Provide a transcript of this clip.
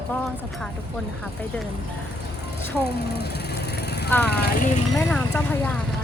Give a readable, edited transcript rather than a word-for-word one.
ก็จะพาทุกคนนะคะไปเดิน ชม ริมแม่น้ำเจ้าพระยานะคะ